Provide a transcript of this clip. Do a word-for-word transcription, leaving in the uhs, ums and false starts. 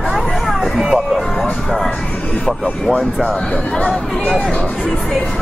If you fuck up one time, if you fuck up one time, though.